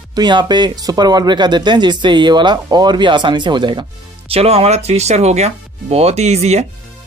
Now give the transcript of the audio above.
तो यहाँ पे super wall breaker देते हैं, जिससे ये वाला और भी आसानी से हो जाएगा। चलो हमारा 3 स्टार हो गया, बहुत ही ईजी है।